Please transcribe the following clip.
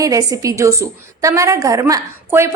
Recipe જોશું. તમારા ઘરમાં કોઈ